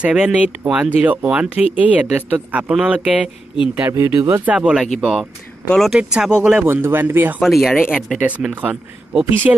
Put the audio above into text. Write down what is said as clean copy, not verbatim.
781013, এই এড্ৰেছটোত আপোনালোকে ইণ্টাৰভিউ দিব যাব লাগিব। তলতে চাব গ'লে বন্ধু বান্ধৱীসকল, ইয়াৰে এডভাৰটাইজমেণ্টখন অফিচিয়েল।